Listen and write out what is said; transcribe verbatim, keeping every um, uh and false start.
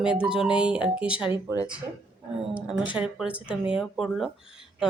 মেয়ে দুজনেই আর কি শাড়ি পরেছে। আমিও শাড়ি পরেছি, তো মেয়েও পরলো। তো।